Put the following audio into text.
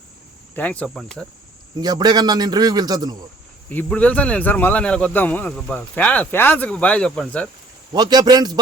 Thanks చెప్పండి sir. ఇంకెప్పుడే కానీ నన్ను ఇంటర్వ్యూకి పిలిచద్దు నువ్వు. ఇప్పుడు వెళ్తాను నేను సార్, మళ్ళీ నెలకు వద్దాము. ఫ్యాన్స్కి బాయ్ చెప్పండి sir. Okay friends.